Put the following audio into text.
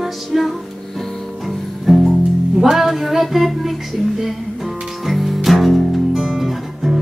Must know while you're at that mixing desk.